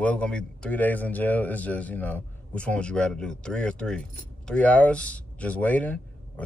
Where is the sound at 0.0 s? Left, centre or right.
Centre.